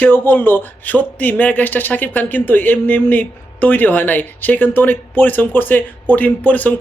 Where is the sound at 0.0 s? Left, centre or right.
Left.